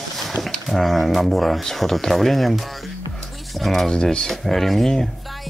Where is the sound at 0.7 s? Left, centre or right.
Centre.